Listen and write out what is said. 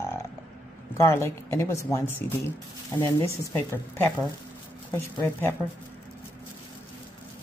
garlic, and it was 1 CD. And then this is pepper, crushed red pepper.